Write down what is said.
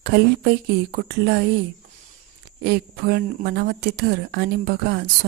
खालीलपैकी कुठलाही एक फळ मनामध्ये धर आणि बघा.